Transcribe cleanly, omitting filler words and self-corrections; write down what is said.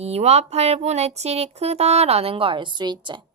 2와 8분의 7이 크다라는 거 알 수 있지?